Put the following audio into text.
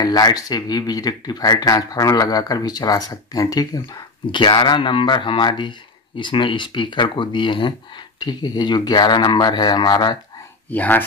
Light से भी bridge rectifier transformer लगाकर भी चला सकते हैं, ठीक है। 11 नंबर हमारी इसमें स्पीकर को दिए हैं, ठीक है। ये जो 11 नंबर है हमारा, यहाँ।